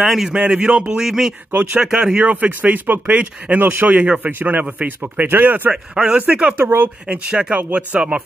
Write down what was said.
90s, man. If you don't believe me, go check out HeroFigs Facebook page and they'll show you HeroFigs. You don't have a Facebook page. Oh, yeah, that's right. All right, let's take off the rope and check out what's up, my